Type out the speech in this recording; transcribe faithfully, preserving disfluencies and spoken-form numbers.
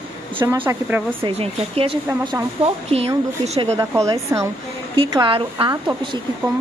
Deixa eu mostrar aqui pra vocês, gente. Aqui a gente vai mostrar um pouquinho do que chegou da coleção. Que, claro, a Top Chic, como